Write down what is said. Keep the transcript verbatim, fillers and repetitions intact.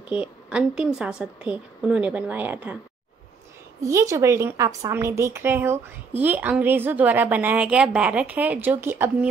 के अंतिम शासक थे, उन्होंने बनवाया था। ये जो बिल्डिंग आप सामने देख रहे हो ये अंग्रेज़ों द्वारा बनाया गया बैरक है, जो कि अब।